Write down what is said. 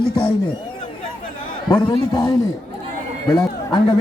வெள்ளிக்காயினு, ஒரு வெள்ளிக்காயினு. அங்க.